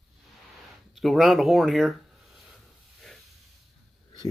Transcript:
Let's go round the horn here. See